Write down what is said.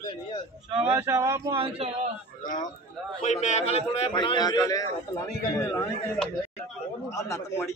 شاباش، شاباش بھلوان، شاباش۔ بھائی میک والے تھوڑا جیہا۔ بھائی میک والے۔ لانی کہیں، لانی کہیں۔ آہ لت ماڑی۔